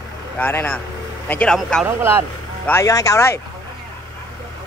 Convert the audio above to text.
Rồi đây nè. Này chế độ một cầu nó không có lên. Rồi vô hai cầu đi.